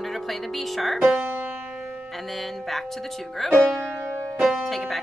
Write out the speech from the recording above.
To play the B sharp, and then back to the two group. Take it back.